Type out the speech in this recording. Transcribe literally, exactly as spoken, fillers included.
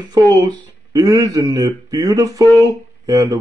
Falls. Isn't it beautiful? And